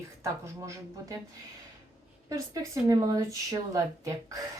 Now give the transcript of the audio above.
Також можуть бути. Перспективный молодой человек.